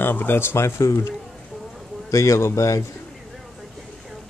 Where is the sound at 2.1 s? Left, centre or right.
Left.